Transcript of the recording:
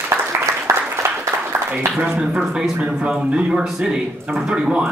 A freshman first baseman from New York City, number 31,